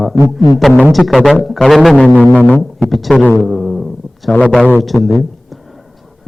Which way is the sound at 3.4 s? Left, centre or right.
Centre.